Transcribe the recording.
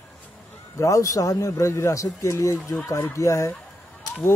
Grouse साहब ने ब्रज विरासत के लिए जो कार्य किया है वो।